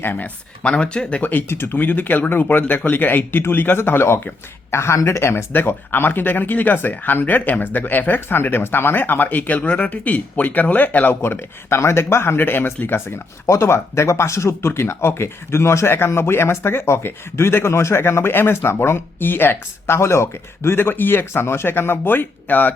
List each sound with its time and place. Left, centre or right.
0.0 s speech: left
0.6 s speech: centre
1.2 s speech: left
1.5 s speech: left
1.8 s speech: left
11.1 s speech: left